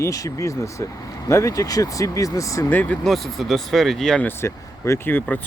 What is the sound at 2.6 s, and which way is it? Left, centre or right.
Speech, left.